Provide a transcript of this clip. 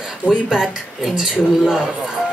Way Back Into Love》。